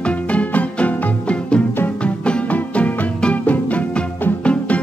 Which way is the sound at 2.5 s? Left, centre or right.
Left.